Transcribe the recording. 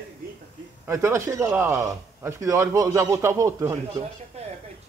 Ah, então ela chega lá. Acho que a hora eu já vou estar voltando, então.